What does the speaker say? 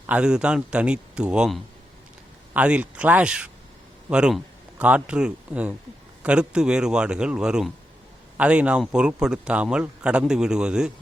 அதுதான் தனித்துவம். அதில் கிளாஷ் வரும், கருத்து வேறுபாடுகள் வரும். அதை நாம் பொருட்படுத்தாமல் கடந்து விடுவது.